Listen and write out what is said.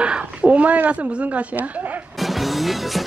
Oh my god은 무슨 god이야?